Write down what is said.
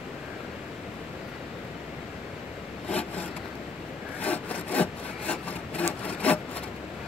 (no speech)